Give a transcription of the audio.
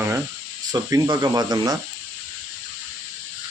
So பின்பக்கம் பார்த்தோம்னா.